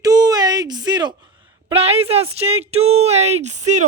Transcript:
280। Price আসছে 280।